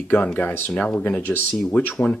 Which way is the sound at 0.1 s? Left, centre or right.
Left.